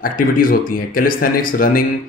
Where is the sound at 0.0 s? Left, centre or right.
Left.